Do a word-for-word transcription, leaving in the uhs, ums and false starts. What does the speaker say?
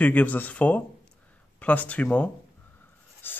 two gives us four, plus two more.